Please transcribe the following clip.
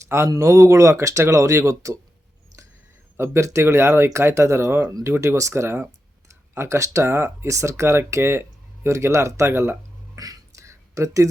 ಆ ನೋವುಗಳು, ಆ ಕಷ್ಟಗಳು ಅವರಿಗೆ ಗೊತ್ತು. ಅಭ್ಯರ್ಥಿಗಳು ಯಾರು ಕಾಯ್ತಾ ಇದ್ದಾರೋ ಡ್ಯೂಟಿಗೋಸ್ಕರ, ಆ ಕಷ್ಟ ಈ ಸರ್ಕಾರಕ್ಕೆ, ಇವರಿಗೆಲ್ಲ ಅರ್ಥ ಆಗಲ್ಲ. ಪ್ರತಿ.